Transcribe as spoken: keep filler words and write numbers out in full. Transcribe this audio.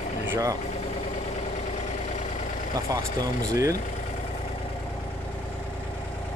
Já afastamos ele.